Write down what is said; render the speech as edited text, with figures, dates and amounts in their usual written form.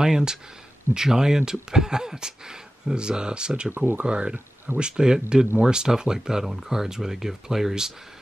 Giant, Giant Bat. This is such a cool card. I wish they did more stuff like that on cards where they give players